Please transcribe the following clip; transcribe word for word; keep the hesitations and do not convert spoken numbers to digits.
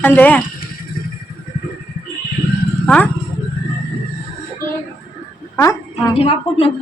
ಅಂದೆ. ಹಾಂ ಹಾಂ. ನಿಮ್ಮಪ್ಪನ.